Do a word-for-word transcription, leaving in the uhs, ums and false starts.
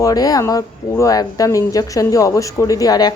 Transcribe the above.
পরে আমার পুরো একদম ইঞ্জেকশন দিয়ে অবশ করে দিয়ে আর এক।